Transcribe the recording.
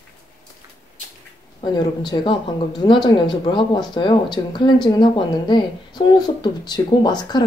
아니 여러분, 제가 방금 눈화장 연습을 하고 왔어요. 지금 클렌징은 하고 왔는데 속눈썹도 붙이고 마스카라.